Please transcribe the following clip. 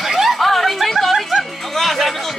Oh, origin to origin. Ako nga, sabi ko,